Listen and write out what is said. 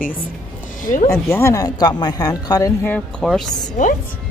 Really? And yeah, and I got my hand caught in here, of course. What?